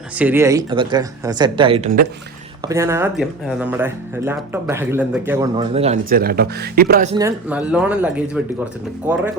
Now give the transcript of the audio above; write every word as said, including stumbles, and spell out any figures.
ശരിയായി, അതൊക്കെ സെറ്റായിട്ടുണ്ട്. അപ്പോൾ ഞാൻ ആദ്യം ആ, നമ്മുടെ ലാപ്ടോപ്പ് ബാഗിൽ എന്തൊക്കെയാണ് കൊണ്ടുപോകണമെന്ന് കാണിച്ചു തരാം കേട്ടോ. ഈ പ്രാവശ്യം ഞാൻ നല്ലോണം ലഗേജ് വെട്ടി കുറച്ചിട്ടുണ്ട്. കുറേ.